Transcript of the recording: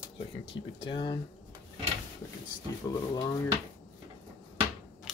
So I can keep it down, so I can steep a little longer.